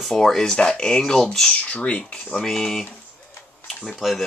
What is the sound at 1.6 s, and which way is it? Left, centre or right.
Speech, left.